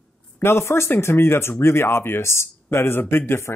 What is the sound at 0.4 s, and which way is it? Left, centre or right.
Speech, left.